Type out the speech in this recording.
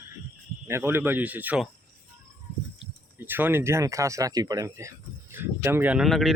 ને એક ઓલી બાજુ છે 6. એ 6ની ધ્યાન ખાસ રાખવી પડે એમ છે, કેમ કે આ નાનકડી.